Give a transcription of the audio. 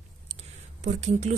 Porque incluso